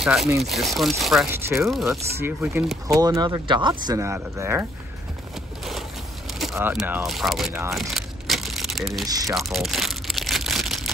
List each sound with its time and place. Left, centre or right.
0.0 s speech: centre
6.5 s speech: centre
9.0 s speech: centre
9.3 s crumpling: centre